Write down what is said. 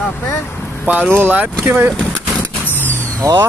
Parou lá é porque vai... Ó.